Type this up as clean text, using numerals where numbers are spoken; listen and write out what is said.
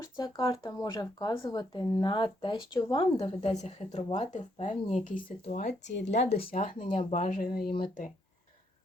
Ця карта може вказувати на те, що вам доведеться хитрувати в певній якійсь ситуації для досягнення бажаної мети.